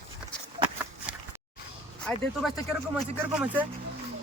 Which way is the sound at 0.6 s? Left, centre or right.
Right.